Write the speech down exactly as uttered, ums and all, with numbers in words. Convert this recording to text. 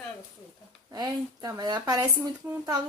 É, então, mas ela parece muito com o talo.